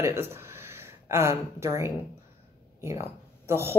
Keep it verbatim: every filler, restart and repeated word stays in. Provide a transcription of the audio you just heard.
It was um, during, you know, the whole.